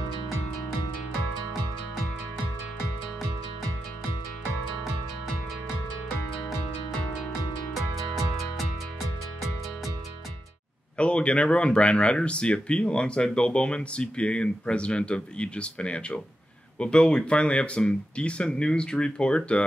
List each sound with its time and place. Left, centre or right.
11.0 s speech: left